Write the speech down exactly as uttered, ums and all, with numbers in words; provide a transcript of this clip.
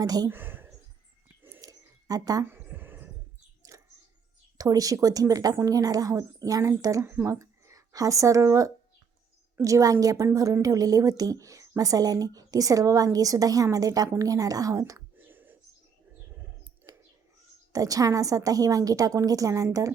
मध्ये आता थोडीशी कोथिंबीर टाकून घेणार आहोत. यानंतर मग हा सर्व जी वांगी आपण भरून ठेवलेली होती मसाल्याने ती सर्व वांगीसुद्धा ह्यामध्ये टाकून घेणार आहोत. तर छान असं आता ही वांगी टाकून घेतल्यानंतर.